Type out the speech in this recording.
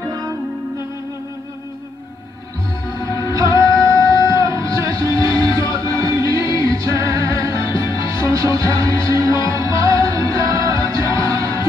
哦，谢谢你做的一切，双手撑起我们的家。